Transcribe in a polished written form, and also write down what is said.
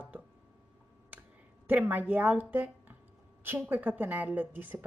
3 maglie alte, 5 catenelle di separazione.